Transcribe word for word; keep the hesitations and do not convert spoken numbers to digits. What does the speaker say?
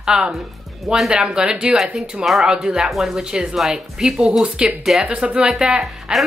Um, one that I'm gonna do, I think tomorrow I'll do that one, which is like people who skip death or something like that. I don't